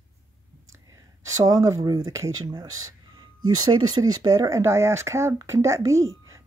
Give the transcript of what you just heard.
Song of Roo, the Cajun Mouse. You say the city's better, and I ask, how can that be?